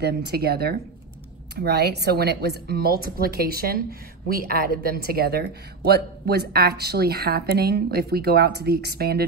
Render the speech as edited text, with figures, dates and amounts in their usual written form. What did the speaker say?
Them together, right? So when it was multiplication, we added them together. What was actually happening if we go out to the expanded